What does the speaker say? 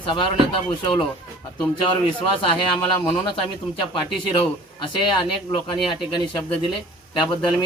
सभागृह नेता भूषवलो, तुमच्यावर विश्वास आहे आम्हाला, म्हणूनच आम्ही तुमच्या पाठीशी राहू, असे अनेक लोकांनी या ठिकाणी शब्द दिले. त्याबद्दल मी.